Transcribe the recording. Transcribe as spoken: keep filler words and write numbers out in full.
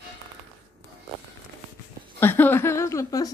Awas lepas.